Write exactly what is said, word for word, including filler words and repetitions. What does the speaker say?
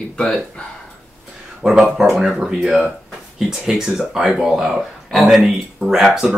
But What about the part whenever he uh he takes his eyeball out and Oh. then he wraps it